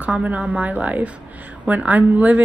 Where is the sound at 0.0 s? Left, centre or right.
Centre.